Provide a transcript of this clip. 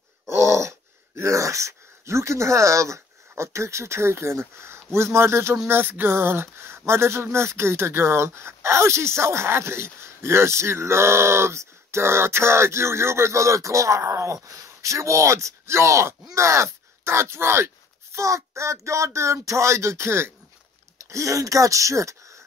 Oh, yes. You can have a picture taken with my little meth girl, my little meth gator girl. Oh, she's so happy. Yes, she loves to attack you humans with her claw. She wants your meth. That's right. Fuck that goddamn Tiger King. He ain't got shit.